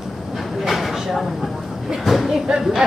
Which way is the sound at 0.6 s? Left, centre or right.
Centre.